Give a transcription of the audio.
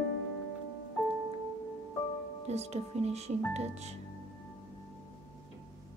Just a finishing touch.